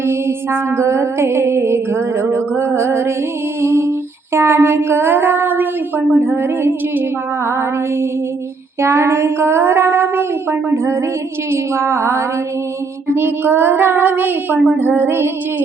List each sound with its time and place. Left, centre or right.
0.0 s music: right
4.4 s child singing: right
8.8 s music: right
13.1 s child singing: right